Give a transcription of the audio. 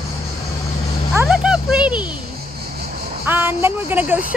Oh, look how pretty! And then we're gonna go.